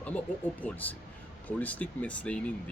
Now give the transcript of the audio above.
Ama o polisin, polislik mesleğinin.